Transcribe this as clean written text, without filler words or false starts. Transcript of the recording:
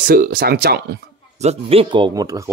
Sự sang trọng rất VIP của một.